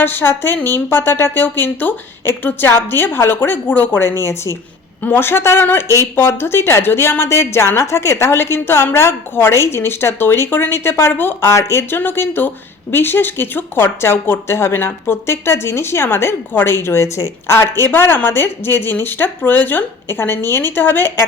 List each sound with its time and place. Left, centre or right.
0.0 s a woman's voice: left